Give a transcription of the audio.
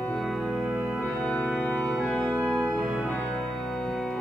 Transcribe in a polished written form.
(no speech)